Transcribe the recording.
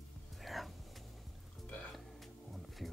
There. There. One few.